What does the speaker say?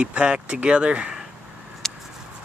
Packed together.